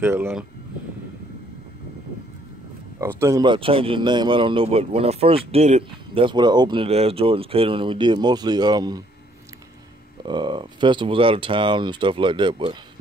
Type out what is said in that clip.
Carolina. I was thinking about changing the name, I don't know, but when I first did it, that's what I opened it as, Jordan's Catering, and we did mostly festivals out of town and stuff like that. But